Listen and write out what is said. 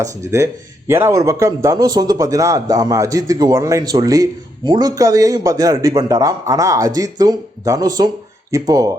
செஞ்சுது. ஏன்னா ஒரு பக்கம் தனுஷ் வந்து பார்த்தீங்கன்னா நம்ம அஜித்துக்கு ஒன்லைன் சொல்லி முழு கதையையும் பார்த்தீங்கன்னா ரெடி பண்ணிட்டாராம். ஆனால் அஜித்தும் தனுஷும் இப்போது